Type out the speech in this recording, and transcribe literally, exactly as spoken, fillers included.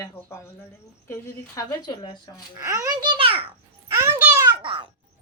দেখো কমলা লেবু, কেউ যদি খাবে চলে আসো আমাদের। আমাকে দাও, আমাকে দাও।